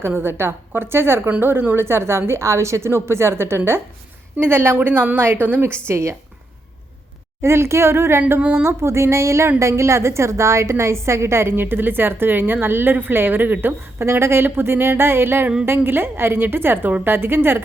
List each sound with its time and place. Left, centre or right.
0.0 s a woman's voice: right
4.9 s a woman's voice: right
5.8 s a sound: right
7.4 s a woman's voice: right
8.4 s speech: right
8.6 s a sound: right
9.6 s a woman's voice: right
14.0 s a woman's voice: right